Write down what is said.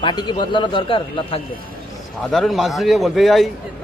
Party কি বদলানো দরকার না থাকবে? সাধারণ মানুষ হিসেবে বলতে যাই,